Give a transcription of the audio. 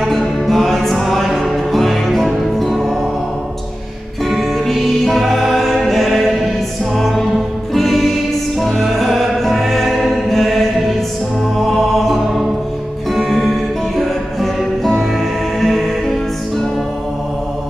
Bei seinem heiligen Wort. Kyrie eleison, Christe eleison, Kyrie eleison.